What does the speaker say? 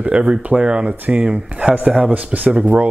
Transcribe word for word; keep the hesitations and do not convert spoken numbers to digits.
Every player on a team has to have a specific role.